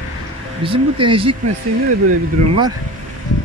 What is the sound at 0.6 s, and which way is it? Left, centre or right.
Speech, centre.